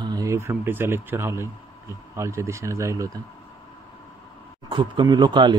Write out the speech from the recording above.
FMTचा lecture hall आहे, हॉलच्या दिशेने जायला होतं. खूप कमी लोक आले.